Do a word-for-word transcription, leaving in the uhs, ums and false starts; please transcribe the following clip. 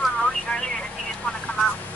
Earlier if you guys want to come out.